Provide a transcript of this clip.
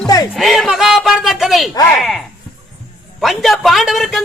ஸ்ரீ மகாபாரத கதை. பஞ்ச பாண்டவருக்கு.